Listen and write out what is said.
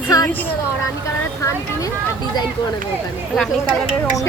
থান কিনে দাও, রানী কালারের থান কিনে আর ডিজাইন করে নেবে ওখানে। রানী কালারের।